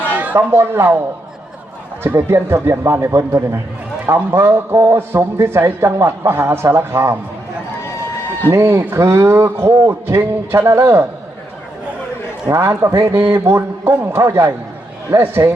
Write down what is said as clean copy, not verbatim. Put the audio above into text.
ตำบลเหล่า สิไปเปลี่ยนทะเบียนบ้านให้เพิ่นตัวนี้นะอำเภอโกสุมพิสัยจังหวัดมหาสารคาม นี่คือคู่ชิงชนะเลิศ งานประเพณีบุญกุ้มข้าวใหญ่ และเส